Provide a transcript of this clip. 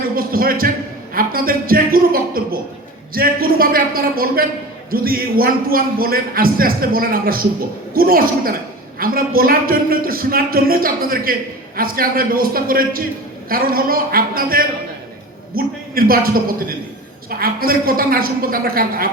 উপস্থিত হয়েছেন। আপনাদের যে কোনো বক্তব্য যে কোনোভাবে আপনারা বলবেন, যদি 1 to 1 বলেন, আস্তে আস্তে বলেন, আমরা শুনবো, কোনো অসুবিধা নেই। আমরা বলার জন্যই তো, শোনার জন্যই তো আপনাদেরকে আজকে আমরা ব্যবস্থা করেছি। কারণ হলো আপনাদের ভোটে নির্বাচিত প্রতিনিধি, আপনাদের কথা না শুনবো তো আমরা।